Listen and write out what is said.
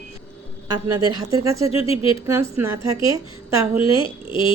আপনাদের হাতের কাছে যদি ব্রেড ক্রামস না থাকে তাহলে এই